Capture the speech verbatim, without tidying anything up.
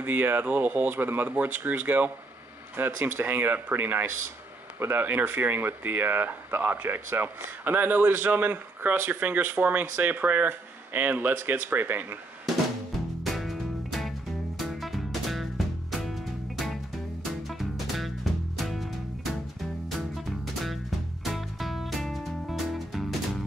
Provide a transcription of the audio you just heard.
The, uh, the little holes where the motherboard screws go. And that seems to hang it up pretty nice without interfering with the, uh, the object. So on that note, ladies and gentlemen, cross your fingers for me, say a prayer, and let's get spray painting.